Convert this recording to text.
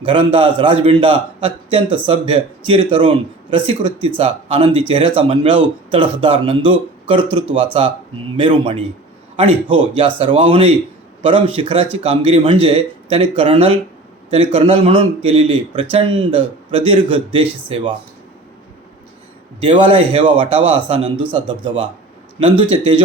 घरंदाज राजबिंडा, अत्यंत सभ्य, चिरतरुण, रसिकवृत्तीचा, आनंदी चेहऱ्याचा मनमिळाऊ तडफदार नंदू, कर्तृत्वाचा मेरुमणी. आणि हो, या सर्वाहूनही परमशिखराची कामगिरी म्हणजे त्याने कर्नल म्हणून केलेली प्रचंड प्रदीर्घ देशसेवा. देवालाही हेवा वाटावा असा नंदूचा दबदबा. नंदूचे तेजो.